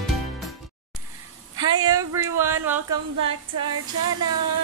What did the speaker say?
Hi everyone! Welcome back to our channel!